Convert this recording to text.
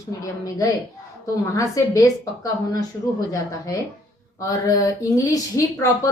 Medium में गए तो वहाँ से बेस पक्का होना शुरू हो जाता है और इंग्लिश ही प्रॉपर।